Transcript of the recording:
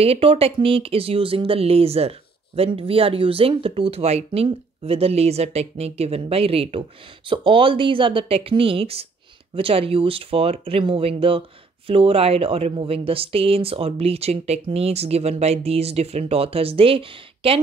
Rayto technique is using the laser. When we are using the tooth whitening with the laser technique given by Rayto. So all these are the techniques which are used for removing the fluoride or removing the stains or bleaching techniques given by these different authors. They can